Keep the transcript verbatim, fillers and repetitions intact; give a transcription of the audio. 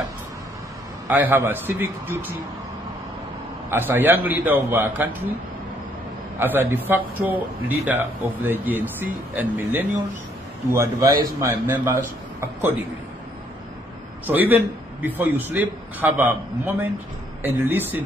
I have a civic duty as a young leader of our country, as a de facto leader of the Gen Z and millennials, to advise my members accordingly. So even before you sleep, have a moment and listen.